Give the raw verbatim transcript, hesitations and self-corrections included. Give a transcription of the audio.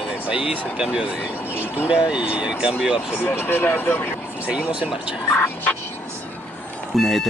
De país, el cambio de cultura y el cambio absoluto. Seguimos en marcha. Una.